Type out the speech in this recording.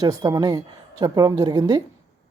చేస్తామని చెప్పడం జరిగింది.